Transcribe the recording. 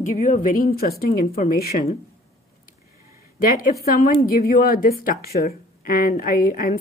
Give you a very interesting information that if someone give you this structure, and I'm